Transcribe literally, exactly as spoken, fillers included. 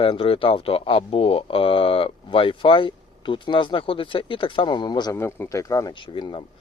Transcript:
Android Auto або е, Wi-Fi. Тут в нас знаходиться, і так само ми можемо вимкнути екран, якщо він нам.